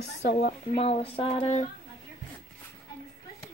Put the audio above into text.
Malasada.